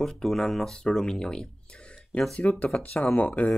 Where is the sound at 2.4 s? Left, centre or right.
Left.